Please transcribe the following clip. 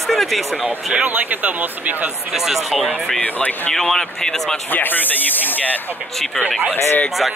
Still a decent option. You don't like it though, mostly because this is home for you. Like, you don't want to pay this much for food that you can get cheaper in England. Exactly.